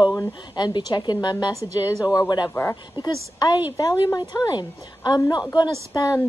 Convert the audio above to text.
And be checking my messages or whatever, because I value my time. I'm not gonna spend